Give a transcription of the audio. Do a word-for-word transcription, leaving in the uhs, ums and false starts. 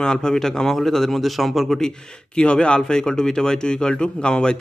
Alpha beta gamma হলে তাদের মধ্যে সম্পর্কটি কী হবে? Alpha equal to beta by two equal to gamma by.